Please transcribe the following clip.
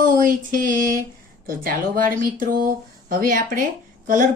હોય છે. તો ચાલો બાળ મિત્રો, હવે આપણે કલર.